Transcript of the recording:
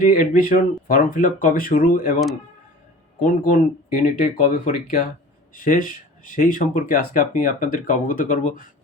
Admission form fill up কবে শুরু এবং কোন কোন ইউনিটে কবে পরীক্ষা শেষ, সেই সম্পর্কে আজকে আপনি আপনাদেরকে অবগত করব।